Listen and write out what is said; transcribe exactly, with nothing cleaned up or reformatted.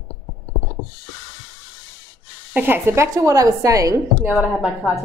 Okay, so back to what I was saying, now that I have my card.